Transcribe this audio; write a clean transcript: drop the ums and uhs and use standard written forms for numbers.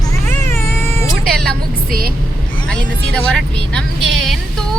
ಊಟ ಎಲ್ಲ ಮುಗಿಸಿ ಅಲ್ಲಿಂದ ಸೀದಾ ಹೊರಟ್ವಿ. ನಮ್ಗೆ ಎಂತೂ.